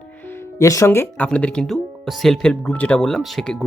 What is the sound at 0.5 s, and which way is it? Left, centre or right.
Speech, left.